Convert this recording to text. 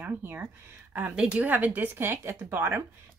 Down here. They do have a disconnect at the bottom.